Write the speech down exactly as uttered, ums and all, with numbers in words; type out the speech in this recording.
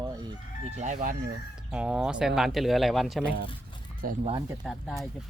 อีกอีกหลายวันอยู่ อ๋อแสนหวานจะเหลือหลายวันใช่ไหม ครับแสนหวานจะตัดได้จะ